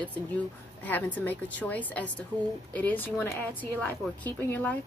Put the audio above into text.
And you having to make a choice as to who it is you want to add to your life or keep in your life.